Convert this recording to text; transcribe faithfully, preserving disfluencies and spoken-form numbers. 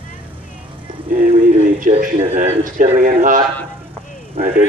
And we need an ejection event. It's coming in hot. All right, there.